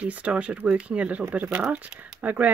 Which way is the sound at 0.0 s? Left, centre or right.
Centre.